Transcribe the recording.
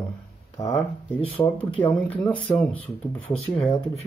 Tá? Ele sobe porque há uma inclinação. Se o tubo fosse reto, ele